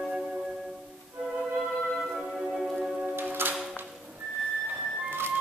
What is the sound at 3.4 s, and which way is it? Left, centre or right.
Music, right.